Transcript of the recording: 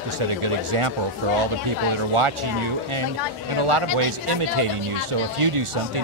To set a good example for all the people that are watching you and in a lot of ways imitating you. So if you do something,